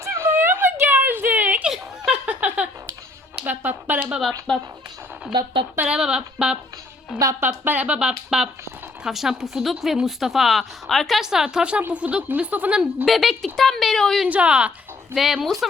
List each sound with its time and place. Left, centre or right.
0.0 s a sound: right
1.6 s giggle: centre
2.2 s a sound: centre
4.1 s speech: centre
5.8 s speech: centre
7.2 s a woman's voice: right
7.4 s speech: right
13.1 s speech: centre
14.3 s speech: centre
15.1 s speech: centre